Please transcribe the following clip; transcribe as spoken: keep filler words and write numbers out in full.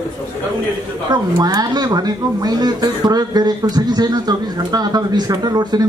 र उहाँहरूले भनेको मैले चाहिँ प्रयोग गरेको छ कि छैन चौबिस घन्टा अथवा बिस घन्टा लोड सेडिङ।